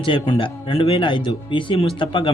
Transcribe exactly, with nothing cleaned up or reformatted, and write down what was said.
చేయకుండా. రెండు వేల ఐదు పిసి ముస్తఫా.